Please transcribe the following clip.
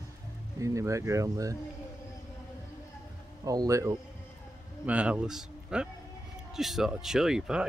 In the background there. All lit up. Marvellous. Right. Just thought I'd show you part.